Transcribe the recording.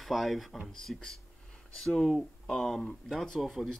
5 and 6. So that's all for this.